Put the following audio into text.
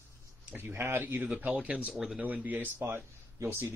If you had either the Pelicans or the no NBA spot, you'll see